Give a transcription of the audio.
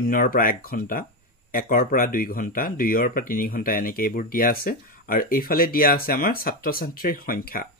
0ৰ পৰা 1 ঘণ্টা, 1ৰ পৰা 2 ঘণ্টা, 2ৰ পৰা 3 ঘণ্টা, এনেকৈ এইবোৰ দিয়া আছে। আৰু এইফালে দিয়া আছে আমাৰ ছাত্ৰ ছাত্ৰীৰ সংখ্যা।